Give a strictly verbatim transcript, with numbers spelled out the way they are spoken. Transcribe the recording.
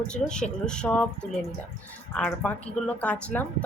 ছিল সেগুলো সব তুলে নিলাম, আর বাকিগুলো কাচলাম।